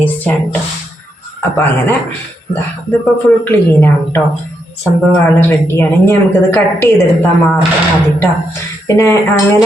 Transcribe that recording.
ടേസ്റ്റാണ് കേട്ടോ. അപ്പോൾ അങ്ങനെ ഇതാ ഇതിപ്പോൾ ഫുൾ ക്ലീനാണ് കേട്ടോ. സംഭവം ആൾ റെഡിയാണ്. ഇനി നമുക്കിത് കട്ട് ചെയ്തെടുത്താൽ മാത്രം മതി കേട്ടോ. പിന്നെ അങ്ങനെ.